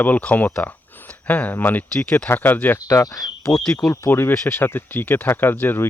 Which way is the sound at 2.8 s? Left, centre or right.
Left.